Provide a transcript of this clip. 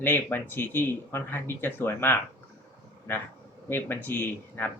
เลขบัญชีที่ค่อนข้างที่จะสวยมาก นะเลขบัญชีนะครับ